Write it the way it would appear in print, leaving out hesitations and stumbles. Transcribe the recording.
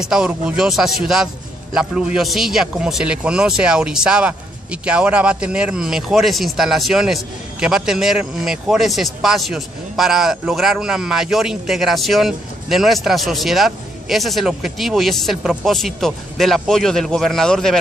Esta orgullosa ciudad, la Pluviosilla, como se le conoce a Orizaba, y que ahora va a tener mejores instalaciones, que va a tener mejores espacios para lograr una mayor integración de nuestra sociedad. Ese es el objetivo y ese es el propósito del apoyo del gobernador de Veracruz.